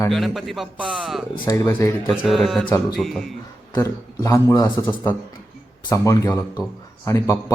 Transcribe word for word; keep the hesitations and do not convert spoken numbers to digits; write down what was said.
आणि Ganpati Bappa side by side त्याचं रडणं चालूच होतं. तर लहान मुलं असंच असतात, सांभाळून घ्यावं लागतो. आणि बाप्पा.